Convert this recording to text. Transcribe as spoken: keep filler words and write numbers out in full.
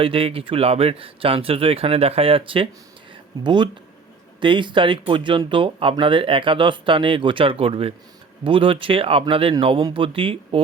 থেকে কিছু লাভের চান্সেসও এখানে দেখা যাচ্ছে। বুধ তেইশ তারিখ পর্যন্ত আপনাদের একাদশ স্থানে গোচর করবে। বুধ হচ্ছে আপনাদের নবমপতি ও।